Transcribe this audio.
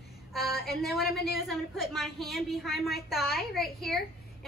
And then what I'm gonna do is I'm gonna put my hand behind my thigh right here.